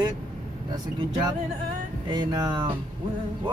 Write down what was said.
That's a good job. And.